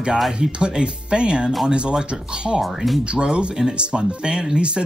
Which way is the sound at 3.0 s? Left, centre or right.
Right.